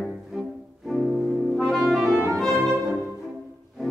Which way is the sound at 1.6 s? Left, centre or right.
Centre.